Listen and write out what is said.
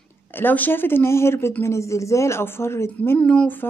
لو شافت انها هربت من الزلزال أو فرت منه.